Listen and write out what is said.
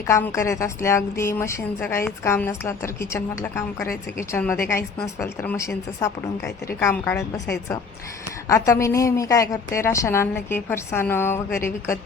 काम करत असले, अगदी मशीनचं काहीच काम नसलं तर किचनमधलं काम करायचं, किचनमध्ये काहीच नसेल तर मशीनचं सापडून काहीतरी काम काढत बसायचं. आता मी नेहमी काय करते, राशन आणलं की फरसाणं वगैरे विकत.